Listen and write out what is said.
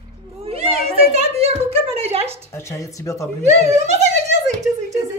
اچھا، یه چی بیا تا بریم.